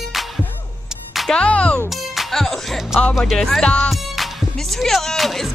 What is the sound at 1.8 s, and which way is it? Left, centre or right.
Music, centre.